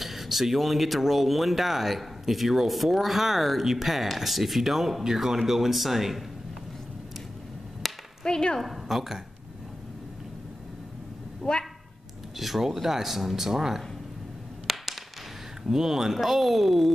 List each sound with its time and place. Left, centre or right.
0.0 s speech: centre
7.8 s whip: centre
8.2 s speech: centre
8.5 s speech: centre
11.4 s a woman's voice: left
12.4 s speech: centre
14.7 s a sound: centre
15.6 s speech: centre